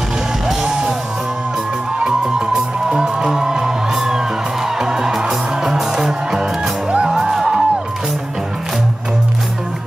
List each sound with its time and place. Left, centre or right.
0.5 s music: centre
2.0 s music: centre
6.9 s music: right
7.2 s music: centre